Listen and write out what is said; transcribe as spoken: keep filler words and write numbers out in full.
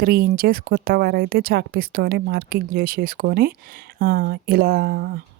Three inches కొత్త వారైతే chalk పీస్తోనే marking చేసేసుకొని ఇలా.